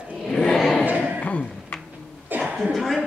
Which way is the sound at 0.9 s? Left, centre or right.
Right.